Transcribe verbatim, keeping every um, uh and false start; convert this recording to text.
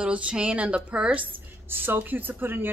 Little chain and the purse. So cute to put in your